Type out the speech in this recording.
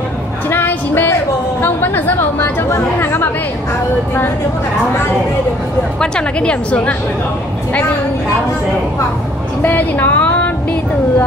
9A hay 9B? Không, vẫn ở giữa bầu mà cho vẫn hàng các bà về. Quan trọng là cái điểm xuống ạ. Tại vì 9B thì nó đi từ.